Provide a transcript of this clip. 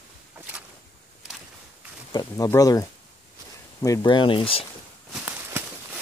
But my brother made brownies.